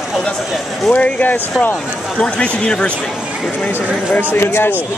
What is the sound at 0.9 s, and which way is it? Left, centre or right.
Speech, left.